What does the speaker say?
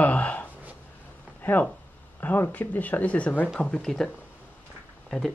Help! How to keep this shut? This is a very complicated edit.